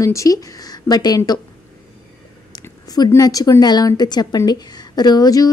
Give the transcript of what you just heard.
నుంచి. బట్ ఏంటో ఫుడ్ నచ్చకుండా ఎలా ఉంటుంది చెప్పండి. రోజు.